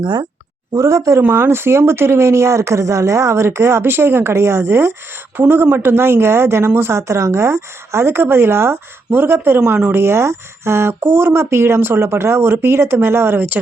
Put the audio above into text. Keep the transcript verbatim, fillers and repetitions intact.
முருகப்பெருமான் சுயம்பு திருமேனியாக இருக்கிறதால அவருக்கு அபிஷேகம் கிடையாது. புனுகு மட்டும்தான் இங்கே தினமும் சாத்துறாங்க. அதுக்கு பதிலாக முருகப்பெருமானுடைய கூர்ம பீடம் சொல்லப்படுற ஒரு பீடத்து மேலே அவரை வச்சு.